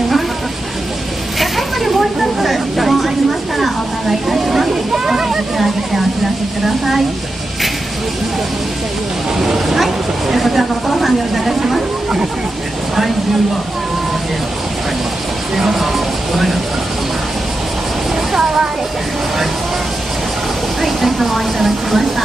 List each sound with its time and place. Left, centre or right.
1.4 s vehicle: centre
9.4 s a sound: centre
15.5 s speech: centre
18.3 s speech: centre
20.8 s speech: centre